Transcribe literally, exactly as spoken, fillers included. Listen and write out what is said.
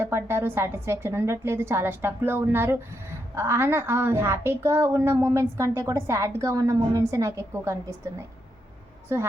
పడ్డారు, సాటిస్ఫాక్షన్ ఉండట్లేదు, చాలా స్టక్లో ఉన్నారు. ఆన హ్యాపీగా ఉన్న మూమెంట్స్ కంటే కూడా సాడ్గా ఉన్న మూమెంట్సే నాకు ఎక్కువ కనిపిస్తున్నాయి. సో.